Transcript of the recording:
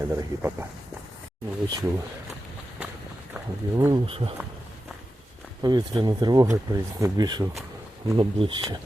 Дорогие, пока. Ну, ви чули. Об'явили, що повітряна тривога, прийде більше на ближче.